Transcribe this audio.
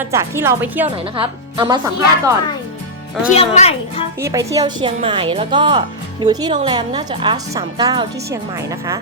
จากที่เราไปเที่ยวไหนนะครับ เอามาสัมภาษณ์ก่อน เชียงใหม่ครับ ที่ไปเที่ยวเชียงใหม่ แล้วก็อยู่ที่โรงแรมน่าจะอาร์ต39ที่เชียงใหม่นะคะ